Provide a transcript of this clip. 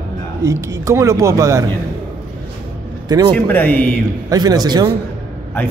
¿Y cómo lo puedo pagar? Siempre hay... ¿Hay financiación? Hay.